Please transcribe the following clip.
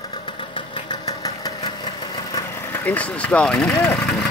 Instant starting, yeah.